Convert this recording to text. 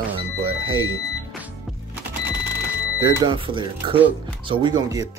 Done, but hey, they're done for their cook. So we're gonna get